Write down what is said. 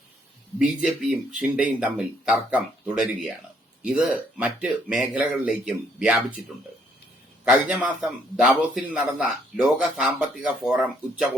ബിജെപിയും ഷിൻഡെയും തമ്മിൽ തർക്കം തുടരുകയാണ്. ഇത് മറ്റ് മേഖലകളിലേക്കും വ്യാപിച്ചിട്ടുണ്ട്. കഴിഞ്ഞ മാസം ദാവോസിൽ നടന്ന ലോക സാമ്പത്തിക ഫോറം.